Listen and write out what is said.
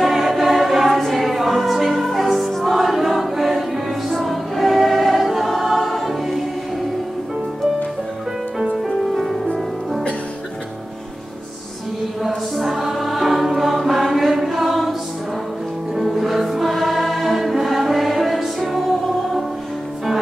Skabe verden om til fest og lukke lys og glæder ind. Smil og sang og mange blomster, gode frem af havens jord.